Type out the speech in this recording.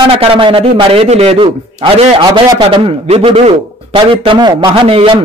కళ్యాణకరమైనది మరేది లేదు. అదే అభయపదం, విభుడు, పవిత్రము, మహనీయం.